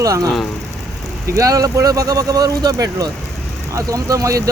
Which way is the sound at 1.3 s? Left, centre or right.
Right.